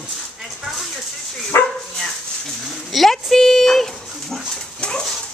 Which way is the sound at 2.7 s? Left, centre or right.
Centre.